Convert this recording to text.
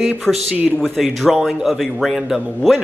They proceed with a drawing of a random winner.